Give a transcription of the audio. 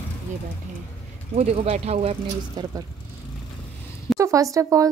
ये बैठे हैं, वो देखो बैठा हुआ है अपने बिस्तर पर। तो first of all.